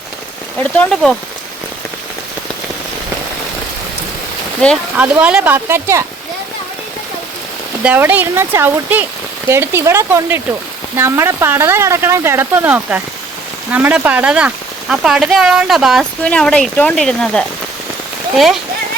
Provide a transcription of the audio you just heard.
എടുത്തോണ്ട് പോ. ദേ അതുപോലെ ബക്കറ്റ് ഇതെവിടെ ഇരുന്ന ചവിട്ടി എടുത്ത് ഇവിടെ കൊണ്ടിട്ടു. നമ്മുടെ പടത കിടക്കണം കിടപ്പ് നോക്ക. നമ്മുടെ പടത, ആ പടത ഉള്ളതുകൊണ്ടാ ബാസ്കുവിനെ അവിടെ ഇട്ടോണ്ടിരുന്നത്.